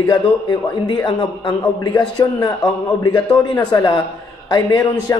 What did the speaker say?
Hindi ang obligasyon na ang obligatory na sala ay meron siyang